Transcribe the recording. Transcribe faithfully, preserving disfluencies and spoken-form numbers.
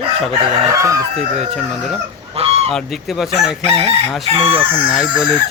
স্বাগত জানাচ্ছি। বুঝতেই পেরেছেন বন্ধুরা। আর দেখতে পাচ্ছেন এখানে হাঁস মুরগি এখন নাই বলে।